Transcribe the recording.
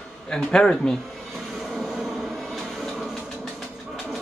And parried me.